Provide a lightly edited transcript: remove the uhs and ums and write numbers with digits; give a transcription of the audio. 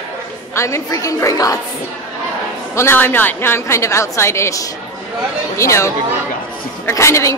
I'm in freaking Gringotts. Well, now I'm not. Now I'm kind of outside-ish. You know. Or kind of in.